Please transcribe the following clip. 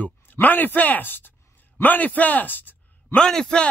Manifest! Manifest! Manifest!